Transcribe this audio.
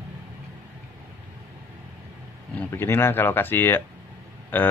Nah, beginilah kalau kasih.